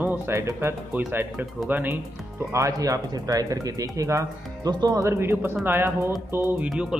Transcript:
No side effect, कोई side effect होगा नहीं। तो आज ही आप इसे ट्राई करके देखिएगा। दोस्तों अगर वीडियो पसंद आया हो तो वीडियो को